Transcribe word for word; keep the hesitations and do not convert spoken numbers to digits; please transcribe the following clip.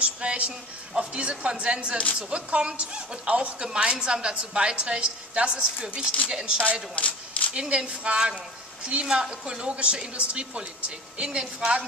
Gesprächen auf diese Konsense zurückkommt und auch gemeinsam dazu beiträgt, dass es für wichtige Entscheidungen in den Fragen Klima, ökologische Industriepolitik, in den Fragen